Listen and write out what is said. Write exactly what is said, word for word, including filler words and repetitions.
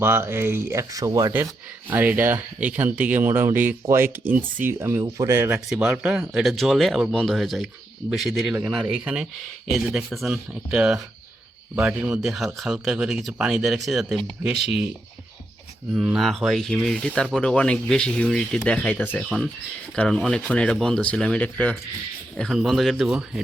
বা এই একশো ওয়াটের। আর এটা এখান থেকে মোটামুটি কয়েক ইঞ্চি আমি উপরে রাখছি বাল্বটা, এটা জ্বলে আবার বন্ধ হয়ে যায়, বেশি দেরি লাগে না। আর এখানে এই যে দেখতেছেন একটা বাটির মধ্যে হালকা করে কিছু পানি দিয়ে রাখছি যাতে বেশি না হয় হিউমিডিটি। তারপরে অনেক বেশি হিউমিডিটি দেখাইতেছে এখন, কারণ অনেকক্ষণ এটা বন্ধ ছিল। আমি এটা একটা এখন বন্ধ করে দেবো।